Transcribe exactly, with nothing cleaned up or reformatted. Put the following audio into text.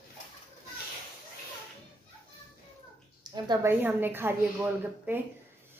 तो भाई हमने खा लिए गोलगप्पे।